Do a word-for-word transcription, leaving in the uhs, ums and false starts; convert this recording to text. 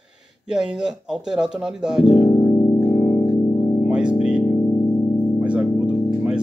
E ainda alterar a tonalidade, né? Com mais brilho, mais agudo e mais